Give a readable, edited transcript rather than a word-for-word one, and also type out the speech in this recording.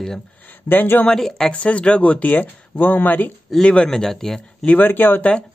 Then जो हमारी access drug होती है वो हमारी लिवर में जाती है। लिवर क्या होता है?